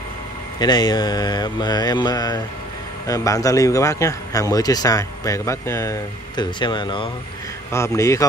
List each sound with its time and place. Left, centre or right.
0.6 s a man's voice: centre